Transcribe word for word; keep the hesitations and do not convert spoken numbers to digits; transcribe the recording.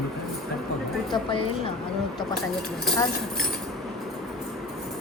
उत्तप्पा येईल ना, अजून उत्तप्पा सांगितलं छान.